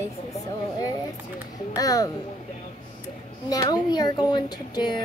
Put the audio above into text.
This is so hilarious. Now we are going to do.